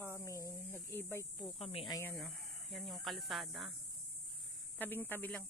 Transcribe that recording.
Kami, nag-e-bike po kami. Ayan oh. Yan yung kalsada. Tabing-tabi lang.